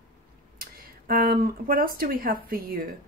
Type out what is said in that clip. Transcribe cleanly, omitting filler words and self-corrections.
What else do we have for you?